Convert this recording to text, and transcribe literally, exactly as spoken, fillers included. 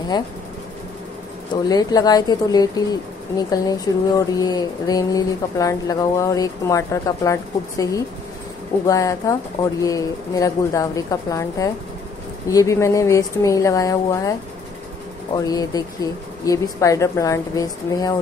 है। तो लेट लगाए थे तो लेट ही निकलने शुरू हुए। और ये रेन लिली का प्लांट लगा हुआ है और एक टमाटर का प्लांट खुद से ही उगाया था। और ये मेरा गुलदावरी का प्लांट है, ये भी मैंने वेस्ट में ही लगाया हुआ है। और ये देखिए, ये भी spider plant waste में है। और।